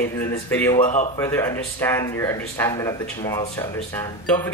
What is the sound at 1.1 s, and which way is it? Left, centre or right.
Speech, centre.